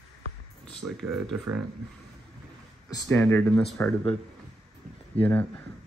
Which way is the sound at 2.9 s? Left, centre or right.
Centre.